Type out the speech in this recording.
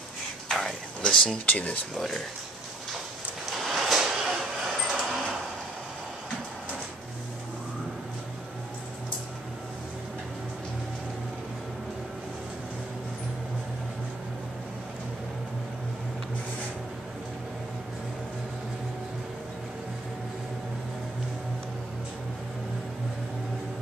Alright, listen to this motor.